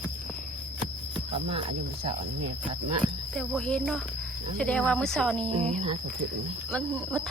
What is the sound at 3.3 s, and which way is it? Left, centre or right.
Speech, centre.